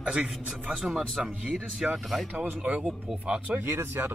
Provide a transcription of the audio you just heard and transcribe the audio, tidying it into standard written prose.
Also ich fasse nochmal zusammen, jedes Jahr 3.000 Euro pro Fahrzeug? Jedes Jahr.